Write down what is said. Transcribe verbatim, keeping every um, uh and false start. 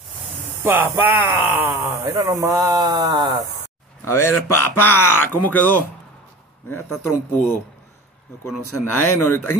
¡Papá! Mira nomás. A ver, papá, ¿cómo quedó? Mira, está trompudo. No conoce a nadie ahorita.